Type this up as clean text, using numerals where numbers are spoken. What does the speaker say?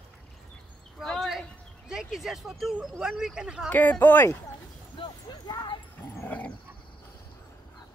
Well, Jake is just for 1 week and a half. Good boy. No.